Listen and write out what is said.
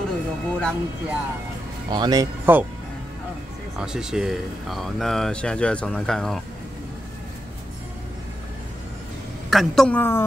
就无人食。哦，按呢好。好，谢谢。好，那现在就来尝尝看哦。感动啊！